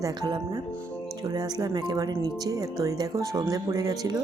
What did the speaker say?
দেখালাম না, চলে আসলাম একেবারে নিচে। তো এই দেখো সন্ধে পড়ে গেছিলো।